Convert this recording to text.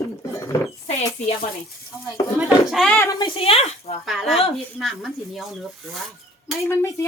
เซเสียบ่นี่ ไม่ต้องแช่มันไม่เสีย ปลาลาดพริกน้ำมันสิเหนียวเนื้อตัว ไม่มันไม่เสีย